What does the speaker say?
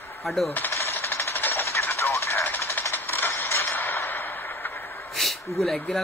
අඩෝ. ඌ ලැග් වෙලා.